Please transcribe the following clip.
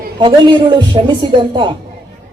ಹಗಲಿರುಳು ಶ್ರಮಿಸಿದಂಥ.